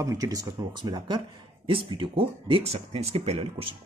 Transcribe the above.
आप नीचे description box में जाकर इस वीडियो को देख सकते हैं, इसके पहले वाले क्वेश्चन को।